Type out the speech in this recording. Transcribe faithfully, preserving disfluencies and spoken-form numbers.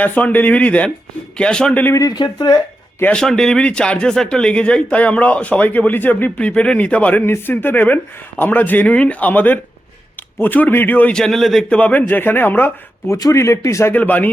Cash on delivery then. Cash on ডেলিভারির ক্ষেত্রে cash on delivery charges একটা লেগে যায়, তাই আমরা সবাইকে বলি যে আপনি প্রিপেডে নিতে পারেন, নিশ্চিন্তে নেবেন। আমরা জেনুইন, আমাদের প্রচুর ভিডিও এই চ্যানেলে দেখতে পাবেন, যেখানে আমরা প্রচুর ইলেকট্রিক সাইকেল বানিয়ে।